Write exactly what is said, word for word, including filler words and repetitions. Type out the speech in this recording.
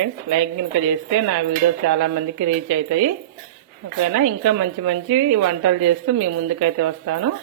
Like కనుక చేస్తే నా వీడియోస్ చాలా మందికి రీచ్ అవుతాయి, ఓకేనా? ఇంకా మంచి మంచి వంటలు చేస్తూ మీ ముందుకైతే వస్తాను.